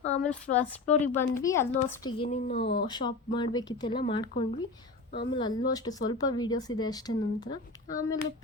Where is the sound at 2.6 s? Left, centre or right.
Left.